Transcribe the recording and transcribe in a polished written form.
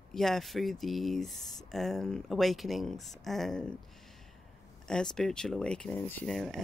Yeah, through these awakenings and spiritual awakenings, you know.